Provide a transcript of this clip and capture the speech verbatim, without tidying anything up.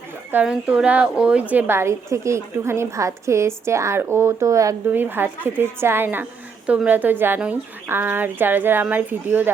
কারণ তোরা ওই যে বাড়ির থেকে একটুখানি ভাত খেয়ে এসছে, আর ও তো একদমই ভাত খেতে চায় না, তোমরা তো জানোই। আর যারা যারা আমার ভিডিও।